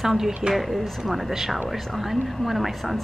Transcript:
Sound you hear is one of the showers on one of my son's.